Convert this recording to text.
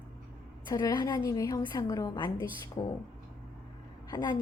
저를 하나님의 형상으로 만드시고 하나님.